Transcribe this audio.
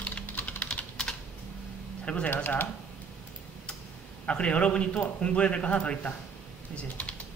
잘 보세요. 자, 아, 그래, 여러분이 또 공부해야 될 거 하나 더 있다. 이제.